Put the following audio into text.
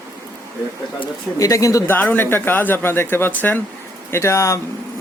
এই একটা কাজ আছে। এটা কিন্তু দারুণ একটা কাজ, আপনারা দেখতে পাচ্ছেন। এটা।